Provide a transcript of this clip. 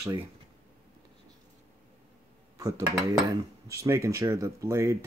Actually put the blade in, just making sure the blade